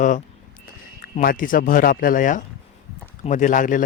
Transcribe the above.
मातीचा भर आपल्याला यामध्ये लागलेला.